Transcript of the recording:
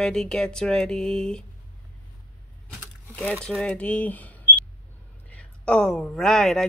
Ready, get ready, get ready. All right, I